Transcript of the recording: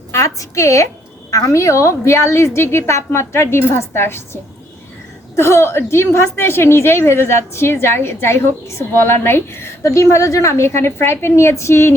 আজকে আমিও 42 ডিগ্রি তাপমাত্রা ডিম ভাজতে আসছি। তো ডিম ভাজতে এসে নিজেই ভেজে যাচ্ছি, যাই হোক কিছু বলার নাই। তো ডিম ভাজার জন্য আমি এখানে ফ্রাই প্যান নিয়েছি।